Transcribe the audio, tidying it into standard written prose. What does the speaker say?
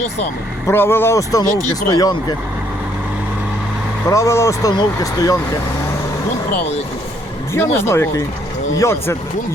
Що саме? Правила остановки, Які правила? стоянки. Правила остановки, стоянки. Пункт правил який? Нема Я не знаю, такого. який. Як це? Пункт.